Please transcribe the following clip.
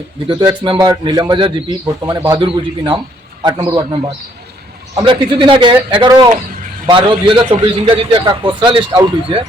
বিগত ex member Nilambazar GP, বর্তমানে Bahadurpur GP নাম, 8 নম্বর ওয়ার্ড মেম্বার। আমরা কিছুদিন আগে 11/12/2024 ইংরাজিতে একটা খসড়া লিস্ট আউট হয়েছে।